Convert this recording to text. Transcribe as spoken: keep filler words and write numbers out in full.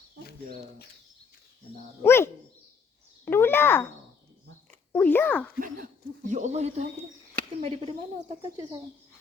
Dia Weh. Ada ular. Ular. Ya Allah, ya Tuhan kita. Kita mai daripada mana? Tak kacau saya.